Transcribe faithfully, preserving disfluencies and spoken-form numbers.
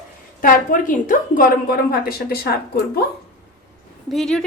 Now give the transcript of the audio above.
তারপর কিন্তু গরম গরম ভাতের সাথে সার্ভ করব। ভিডিওটি।